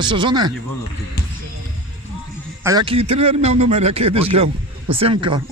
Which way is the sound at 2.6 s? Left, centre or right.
Centre.